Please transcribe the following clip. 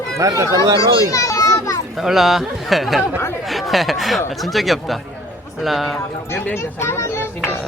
Marta, saluda a Robin. Hola. 아, 진짜 귀엽다. Hola. Bien, bien, ya salió.